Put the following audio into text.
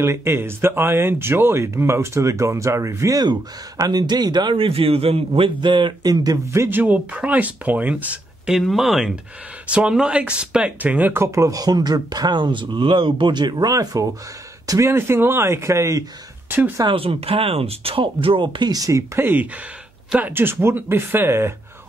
Is that I enjoyed most of the guns I review, and indeed I review them with their individual price points in mind. So I'm not expecting a couple of hundred pounds low budget rifle to be anything like a £2,000 top drawer PCP. That just wouldn't be fair.